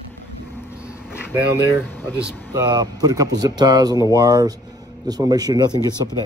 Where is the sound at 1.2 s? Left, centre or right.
Centre.